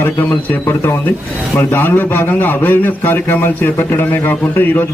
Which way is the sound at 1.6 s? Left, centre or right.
Left.